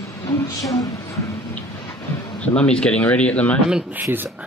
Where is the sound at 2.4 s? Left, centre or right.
Centre.